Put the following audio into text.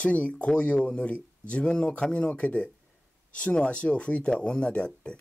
主に香油を塗り、自分の髪の毛で主の足を拭いた女であって。